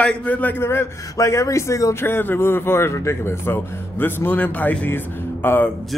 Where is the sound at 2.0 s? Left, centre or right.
Left.